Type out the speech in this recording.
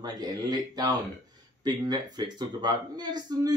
Man getting licked down. Big Netflix talk about, yeah, this is the new